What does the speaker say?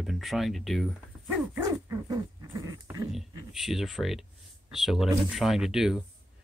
I've been trying to do, she's afraid. So what I've been trying to do